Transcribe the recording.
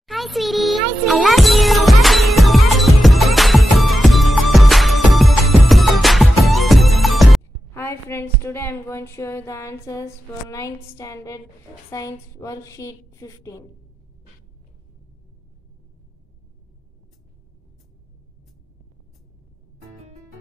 Hi, sweetie. I love you. Hi friends, today I am going to show you the answers for 9th standard science worksheet 15.